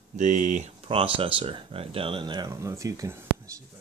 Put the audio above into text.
the processor right down in there. I don't know if you can.